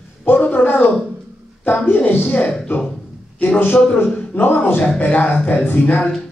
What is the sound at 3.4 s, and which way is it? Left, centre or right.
A man's voice, left.